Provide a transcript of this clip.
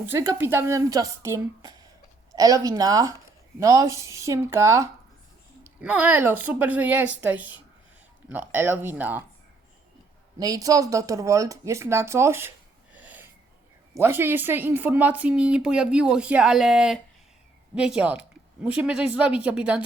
Z kapitanem Justin. Elowina. No, siemka. No elo, super, że jesteś. No, Elowina. No i co z Dr. Volt? Jest na coś? Właśnie jeszcze informacji mi nie pojawiło się, ale wiecie, musimy coś zrobić, kapitan.